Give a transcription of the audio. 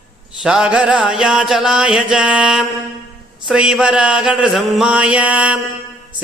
சாகராயாச்சலாய ச ஸ்ரீவராகநிருசிம்மாய.